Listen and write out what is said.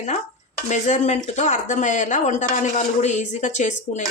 మెజర్మెంట్తో అర్థమయ్యేలా వంటరాని వాళ్ళు కూడా ఈజీగా చేసుకునేలా.